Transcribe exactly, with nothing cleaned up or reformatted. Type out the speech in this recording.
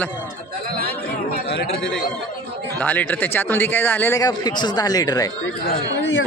दहा लिटर. त्याच्या आतमध्ये काय झालेलं आहे का? फिक्सच दहा लिटर आहे.